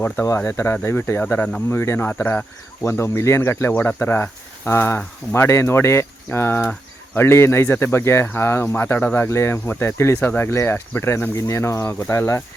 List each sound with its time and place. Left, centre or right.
0.3 s speech: left
2.8 s speech: left